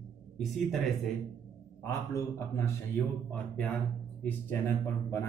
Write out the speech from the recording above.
इसी तरह से आप लोग अपना सहयोग और प्यार इस चैनल पर बना।